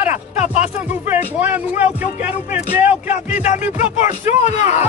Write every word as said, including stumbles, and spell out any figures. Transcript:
Tá passando vergonha, não é o que eu quero beber, é o que a vida me proporciona.